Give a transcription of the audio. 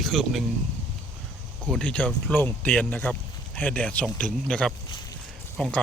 คืบหนึ่ง ควรที่จะโล่งเตียนนะครับ ให้แดดส่องถึงนะครับ ป้องกัน